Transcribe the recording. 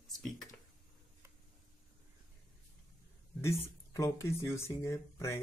Speaker. This clock is using a